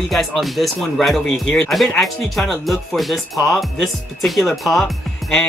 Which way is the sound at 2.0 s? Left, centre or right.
Centre.